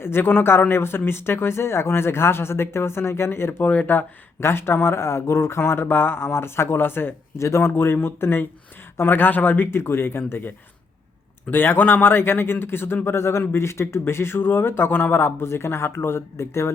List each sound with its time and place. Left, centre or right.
0.0 s a man's voice: left
3.6 s speech: left
4.4 s speech: left
7.3 s speech: left
7.6 s a man's voice: left
9.8 s a man's voice: left
11.5 s a man's voice: left